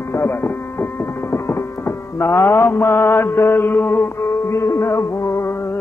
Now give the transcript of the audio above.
నా మాటలు వినబో.